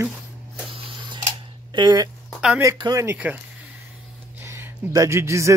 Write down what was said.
A mecânica da de